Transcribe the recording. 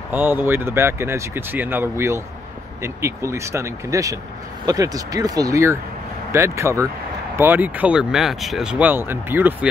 All the way to the back, and as you can see, another wheel in equally stunning condition. Looking at this beautiful Leer bed cover, body color matched as well, and beautifully.